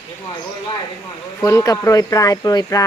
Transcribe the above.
ฝนก็โปรยปรายโปรยปร